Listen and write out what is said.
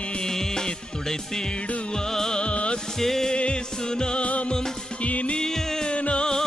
துடைத்திடுவார். இயேசு நாமம் இனிய.